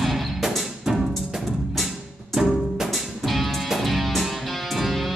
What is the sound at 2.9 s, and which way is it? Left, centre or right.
Music, centre.